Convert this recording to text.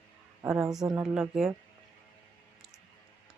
আর একজনর লগে।